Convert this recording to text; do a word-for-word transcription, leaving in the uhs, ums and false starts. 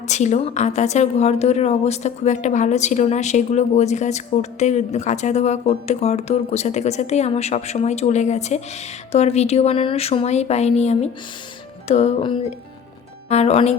ছিল। আর তাছাড়া ঘর দোরের অবস্থা খুব একটা ভালো ছিল না, সেগুলো গোছগাছ করতে, কাচা ধোয়া করতে, ঘর দোর গোছাতে গোছাতেই আমার সব সময় চলে গেছে। তো আর ভিডিও বানানোর সময়ই পাইনি আমি। তো আর অনেক।